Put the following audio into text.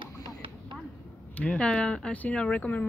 Yeah. Yeah, I think I recommend.